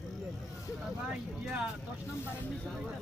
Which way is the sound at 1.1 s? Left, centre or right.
Centre.